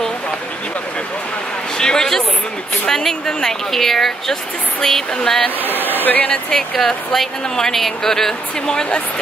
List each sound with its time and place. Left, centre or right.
1.8 s a woman's voice: centre
5.6 s speech: left
5.9 s hair dryer: left
6.5 s a woman's voice: centre